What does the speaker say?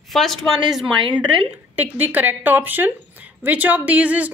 First one is Mindrill. Tick the correct option. Which of these is